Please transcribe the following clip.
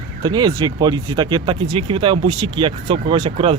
To nie jest dźwięk policji, takie dźwięki wydają busiki, jak chcą kogoś akurat.